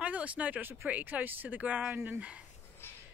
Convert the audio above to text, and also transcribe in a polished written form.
I thought snowdrops were pretty close to the ground and